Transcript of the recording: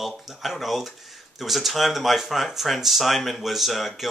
I don't know. There was a time that my friend Simon was going.